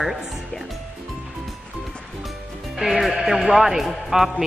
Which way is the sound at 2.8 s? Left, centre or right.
Centre.